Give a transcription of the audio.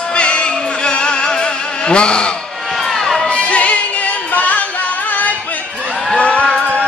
Finger. Wow. Singing my life with his words.